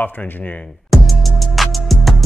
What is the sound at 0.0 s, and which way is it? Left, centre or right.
Speech, left.